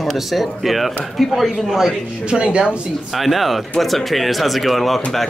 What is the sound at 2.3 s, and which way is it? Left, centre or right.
Speech, right.